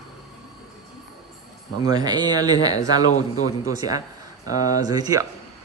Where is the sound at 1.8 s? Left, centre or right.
Centre.